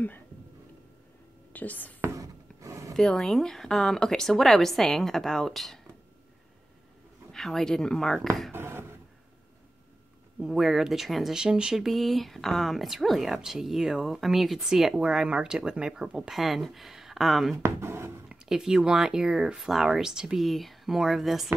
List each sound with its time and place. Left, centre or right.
1.5 s speech: left
2.1 s a sound: right
3.2 s a woman's voice: centre
7.3 s a woman's voice: centre
8.5 s a sound: right
10.4 s speech: centre
11.3 s speech: centre
11.7 s speech: centre
16.3 s speech: centre
17.6 s speech: right
17.8 s a sound: right
18.4 s speech: centre
20.4 s speech: centre